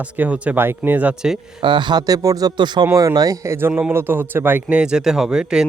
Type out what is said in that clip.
আজকে হচ্ছে বাইক নিয়ে যাচ্ছি। হাতে পর্যাপ্ত সময় নাই, এই জন্য মূলত হচ্ছে বাইক নিয়ে যেতে হবে। ট্রেন।